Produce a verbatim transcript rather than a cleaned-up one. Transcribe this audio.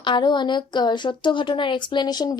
আরও অনেক সত্য ঘটনার এক্সপ্লেনেশন।